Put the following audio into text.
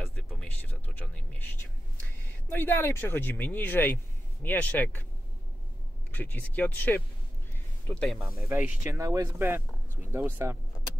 Jazdy po mieście w zatłoczonym mieście. No i dalej przechodzimy niżej. Mieszek, przyciski od szyb. Tutaj mamy wejście na USB z Windowsa.